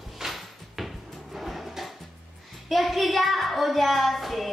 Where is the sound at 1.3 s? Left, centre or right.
Centre.